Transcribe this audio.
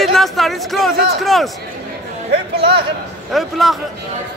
Niet naast staan, it's close, it's close. Heupen lager. Heupen lager.